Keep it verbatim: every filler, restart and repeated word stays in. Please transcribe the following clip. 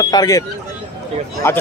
Target. আচ্ছা।